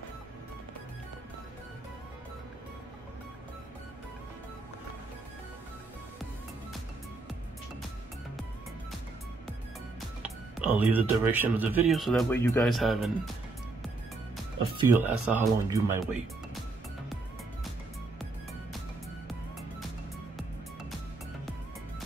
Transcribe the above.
I'll leave the duration of the video so that way you guys have a feel as to how long you might wait.